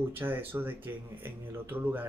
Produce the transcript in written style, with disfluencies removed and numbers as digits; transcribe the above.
Escucha eso de que en el otro lugar.